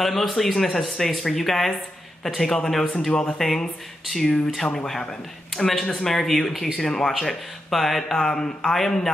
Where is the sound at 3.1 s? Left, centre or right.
Centre.